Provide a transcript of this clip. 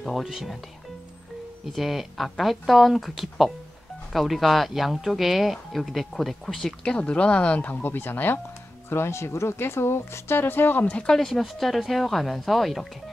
넣어주시면 돼요. 이제 아까 했던 그 기법, 그러니까 우리가 양쪽에 여기 4코 4코씩 계속 늘어나는 방법이잖아요. 그런 식으로 계속 숫자를 세어가면서, 헷갈리시면 숫자를 세어가면서 이렇게.